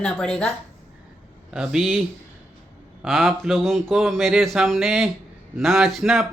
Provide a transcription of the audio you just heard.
पड़ेगा. अभी आप लोगों को मेरे सामने नाचना.